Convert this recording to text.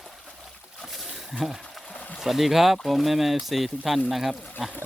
สวัสดีครับผมแม่แม่ซีทุกท่านนะครับอ่ะ